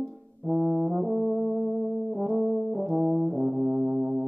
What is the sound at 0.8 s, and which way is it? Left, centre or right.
Brass instrument, centre.